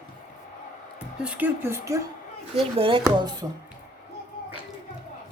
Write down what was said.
Püskül püskül bir börek olsun.